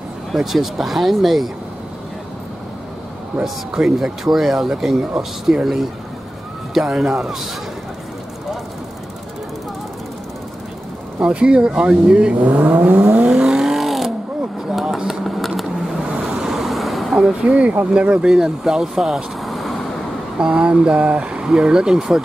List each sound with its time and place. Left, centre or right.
0.4 s speech: centre
3.3 s speech: centre
3.7 s speech: centre
11.1 s speech: right
12.4 s speech: right
13.6 s vehicle: centre
14.8 s a sound: centre
15.9 s vehicle: centre
16.5 s vehicle: centre
17.2 s speech: right
18.3 s speech: centre
20.3 s speech: right